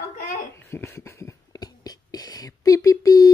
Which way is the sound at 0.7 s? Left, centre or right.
Left.